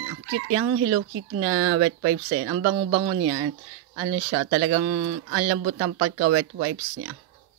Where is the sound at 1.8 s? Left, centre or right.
Right.